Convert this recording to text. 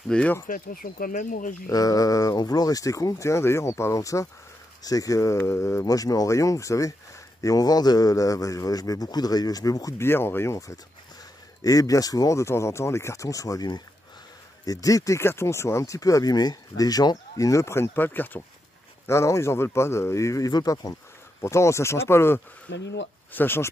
D'ailleurs, Fais attention quand même au résultat. En voulant rester con, tiens, d'ailleurs, en parlant de ça, c'est que moi je mets en rayon, vous savez, et on vend de la, bah, je mets beaucoup de rayons, je mets beaucoup de bière en rayon en fait. Et bien souvent, de temps en temps, les cartons sont abîmés. Et dès que les cartons sont un petit peu abîmés, les gens, ils ne prennent pas le carton. Ah non, ils en veulent pas, ils veulent pas prendre. Pourtant, ça change pas le, Malinois. Ça change.